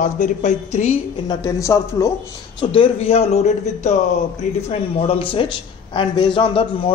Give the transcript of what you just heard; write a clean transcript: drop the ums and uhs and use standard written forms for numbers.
Raspberry Pi 3 in a TensorFlow. So there we have loaded with predefined model sets, and based on that